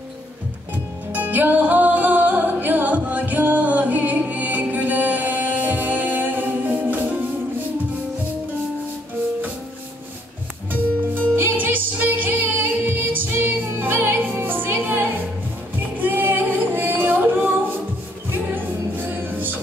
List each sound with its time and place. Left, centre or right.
1.1 s music: right
11.3 s music: right